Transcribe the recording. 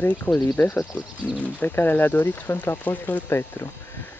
Trei colibe pe care le-a dorit Sfântul Apostol Petru.